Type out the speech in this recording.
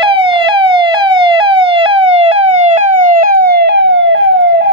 (no speech)